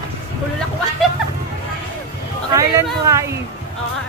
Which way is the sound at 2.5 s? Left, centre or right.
Centre.